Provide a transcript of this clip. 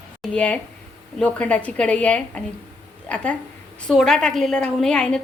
आहे, लोखंडाची कढई आहे आणि आता सोडा टाकलेलं राहूनही आईनं.